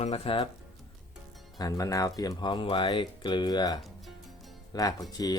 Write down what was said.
นะครับ หั่นมะนาวเตรียมพร้อมไว้เกลือ รากผักชี